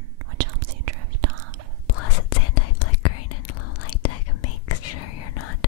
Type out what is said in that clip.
which helps you drift off. Plus, its anti-flickering and low light tech makes sure you're not